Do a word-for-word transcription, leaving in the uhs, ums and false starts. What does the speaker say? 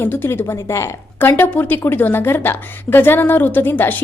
ಎಂದು ತಿಳಿದುಬಂದಿದೆ. ಕಂಠಪೂರ್ತಿ ಕುಡಿದು ನಗರದ ಗಜಾನನ ವೃತ್ತದಿಂದ.